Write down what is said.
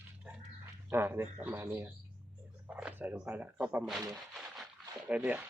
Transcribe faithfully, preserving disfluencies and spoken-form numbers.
อ่าเนี่ยประมาณนี้ ใส่ลงไปแล้วก็ประมาณนี้ ใส่ไปเนี่ย